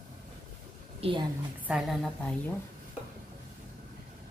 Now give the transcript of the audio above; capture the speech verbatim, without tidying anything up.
Iyan, magsala na tayo.